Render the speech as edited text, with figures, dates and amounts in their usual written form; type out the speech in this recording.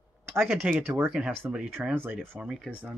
I could take it to work and have somebody translate it for me because I'm